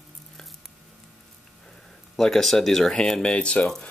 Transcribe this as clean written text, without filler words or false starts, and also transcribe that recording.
Like I said, these are handmade, so